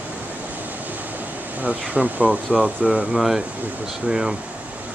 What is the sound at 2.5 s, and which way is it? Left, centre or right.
Speech, centre.